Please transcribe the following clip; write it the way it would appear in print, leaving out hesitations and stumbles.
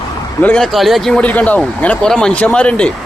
നിങ്ങളിങ്ങനെ കളിയാക്കിയും കൂടി ഇരിക്കണ്ടാവും. ഇങ്ങനെ കുറേ മനുഷ്യന്മാരുണ്ട്.